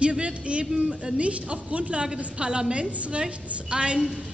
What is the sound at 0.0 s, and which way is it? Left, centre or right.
A man's voice, right.